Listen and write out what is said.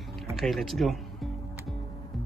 Okay, let's go.